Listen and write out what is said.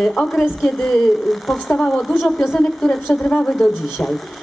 Okres, kiedy powstawało dużo piosenek, które przetrwały do dzisiaj.